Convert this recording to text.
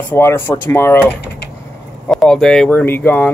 Water for tomorrow all day. We're gonna be gone.